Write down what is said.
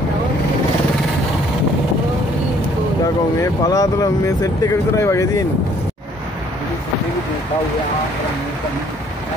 යකෝ මේ පළාතල මේ සෙට් එක විතරයි වගේ තියෙන්නේ.